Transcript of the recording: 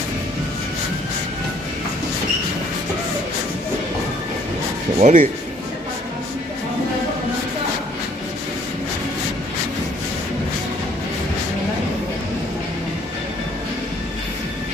Tak balik.